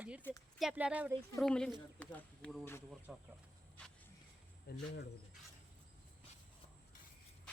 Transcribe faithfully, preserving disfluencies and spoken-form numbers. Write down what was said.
സ്റ്റെപ്ലർ എവിടെ? റൂമിലുണ്ട്. അടുത്ത ചാക്കി കൂടെ കൊടുത്തിട്ട് കുറച്ചാക്കാം. എല്ലാം കേടൂലേ?